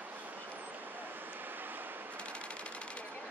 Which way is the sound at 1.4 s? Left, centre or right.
Right.